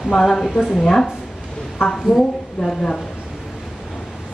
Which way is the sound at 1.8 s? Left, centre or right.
Left.